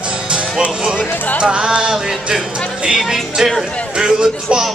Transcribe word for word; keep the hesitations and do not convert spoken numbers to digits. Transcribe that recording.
What would Miley do? He'd be tearing through the twilight.